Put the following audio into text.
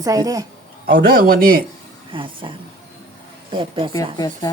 ใส่เด้ เอาเด้องวดนี้ 53 883 883